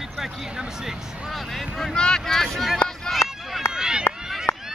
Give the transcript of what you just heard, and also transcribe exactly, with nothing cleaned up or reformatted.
Back here, number six. Good mark, Andrew. Well done.